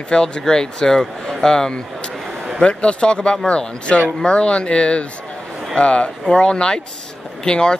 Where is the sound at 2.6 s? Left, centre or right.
Left.